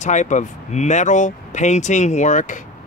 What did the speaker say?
Type of metal painting work.